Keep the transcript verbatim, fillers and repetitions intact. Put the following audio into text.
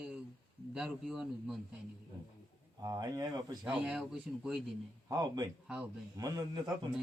દારૂ પીવાનું જ મન થાય નહીં. હા, અહીંયા આવ્યા પછી હાવ અહીંયા આવ્યા પછી કોઈ દી નહીં. હાવ બેન. હાવ ભાઈ. મન જ ન થતું ને.